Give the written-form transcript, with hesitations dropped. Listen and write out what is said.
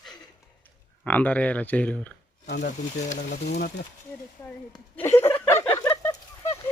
अंधार यायला चेहऱ्यावर. अंधार तुमच्या यायला लागला, तुम्ही उन्हात या.